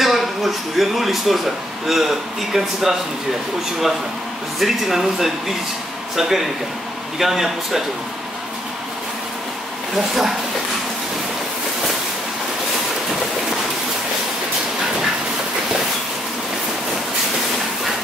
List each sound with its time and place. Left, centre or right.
0.0 s a man's voice: centre
4.6 s a man's voice: centre
9.9 s a man's voice: centre